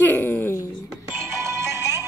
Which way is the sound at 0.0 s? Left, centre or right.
Left.